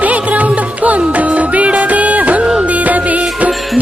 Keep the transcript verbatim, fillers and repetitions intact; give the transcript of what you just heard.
Play ground ಒಂದು ಬಿಡದೆ ಹೊಂದಿರಬೇಕು.